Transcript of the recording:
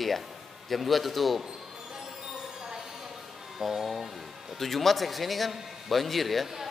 Ya, jam 2 tutup. Oh, gitu. Waktu Jumat saya kesini kan banjir ya.